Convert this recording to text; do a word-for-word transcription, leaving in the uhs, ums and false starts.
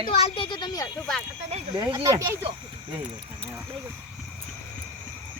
તો હાલ દેજો તમે અડધો ભાગ. અત્યારે બેસજો. બેહી જઈએ? અત્યારે બેસજો. બેહી જાઓ તમે. બેસજો.